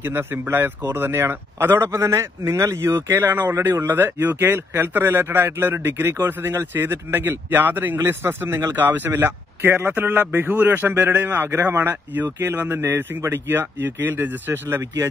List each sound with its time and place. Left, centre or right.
0.0 s a man's voice: right